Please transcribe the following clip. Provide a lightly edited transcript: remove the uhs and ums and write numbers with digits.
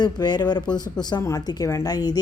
வேறு வேறு புதுசு புதுசாக மாற்றிக்க வேண்டாம். இதே.